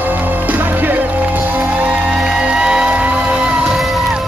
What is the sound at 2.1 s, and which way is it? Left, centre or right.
Music, centre.